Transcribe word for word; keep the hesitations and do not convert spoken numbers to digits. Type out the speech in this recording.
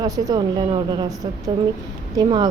असेच online order असतात, तर मी ते माग.